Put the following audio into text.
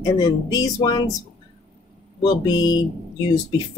And then these ones will be used before.